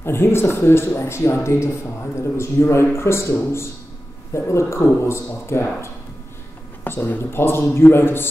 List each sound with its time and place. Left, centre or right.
0.0 s speech: left